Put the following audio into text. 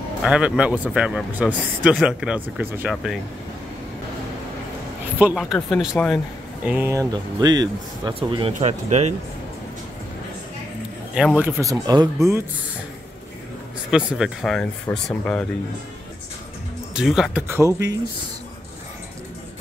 I haven't met with some family members, so I'm still knocking out some Christmas shopping. Foot Locker, Finish Line, and Lids. That's what we're gonna try today. And I'm looking for some UGG boots. Specific kind for somebody. Do you got the Kobe's?